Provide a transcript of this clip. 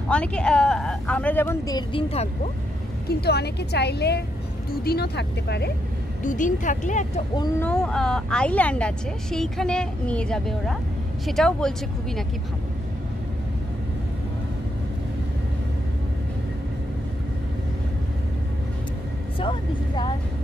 অনেকে আমরা যেমন 1.5 দিন থাকবো, কিন্তু অনেকে চাইলে দুদিনও থাকতে পারে। দুদিন থাকলে একটা অন্য আইল্যান্ড আছে, সেইখানে নিয়ে যাবে ওরা, সেটাও বলছে খুবই নাকি ভালো। So this is our